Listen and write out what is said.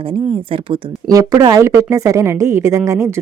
కానీ సరిపోతుంది. ఎప్పుడు ఆయిల్ పెట్టినా సరేనండి ఈ విధంగానే.